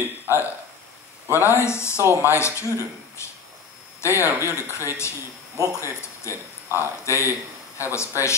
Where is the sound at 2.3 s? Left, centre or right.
Left.